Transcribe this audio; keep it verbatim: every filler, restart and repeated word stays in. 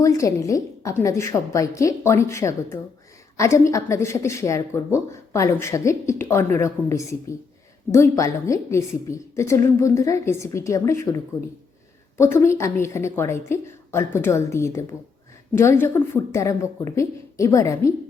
চ্যানেলে আপনাদের সবাইকে অনেক স্বাগত। আজ আমি আপনাদের সাথে শেয়ার করব পালং শাকের একটি অন্যরকম রেসিপি, দই পালংয়ের রেসিপি। তো চলুন বন্ধুরা, রেসিপিটি আমরা শুরু করি। প্রথমেই আমি এখানে কড়াইতে অল্প জল দিয়ে দেব। জল যখন ফুটতে আরম্ভ করবে, এবার আমি